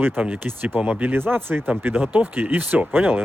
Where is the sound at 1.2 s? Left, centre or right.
Right.